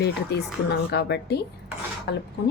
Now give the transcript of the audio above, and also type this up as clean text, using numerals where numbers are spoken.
Litre తీసుకున్నాం కాబట్టి కలుపుకొని.